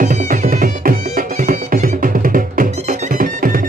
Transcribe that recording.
(no speech)